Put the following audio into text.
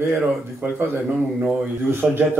Vero di qualcosa e non un noi di un soggetto.